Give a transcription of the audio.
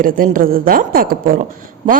செய்கிறதுன்றது தான் பார்க்க போகிறோம்.